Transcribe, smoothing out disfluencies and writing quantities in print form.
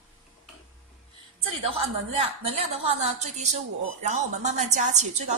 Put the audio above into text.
这里的话，能量的话呢，最低是5，然后我们慢慢加起，最高。